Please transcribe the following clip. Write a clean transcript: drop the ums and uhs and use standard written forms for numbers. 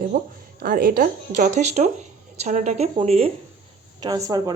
দেবো। আর এটা যথেষ্ট ছানাটাকে পনিরে ট্রান্সফার করা।